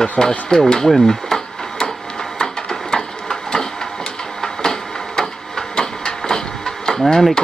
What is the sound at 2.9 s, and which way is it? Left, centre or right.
Printer, centre.